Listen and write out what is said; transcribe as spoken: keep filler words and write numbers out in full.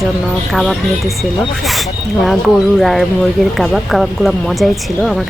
জন্য কাবাব নিতেছিল, গরুর আর মুরগির কাবাব। কাবাবগুলো মজাই ছিল আমার।